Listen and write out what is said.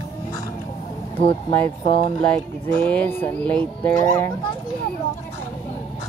Put my phone like this and later.